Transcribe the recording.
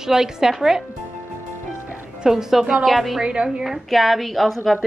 Like separate. So Sophie, Got Gabby, Alfredo here. Gabby also got